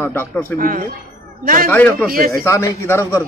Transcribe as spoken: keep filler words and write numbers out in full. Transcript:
Doctor से मिलिए, सरकारी डॉक्टर से, ऐसा नहीं कि इधर उधर।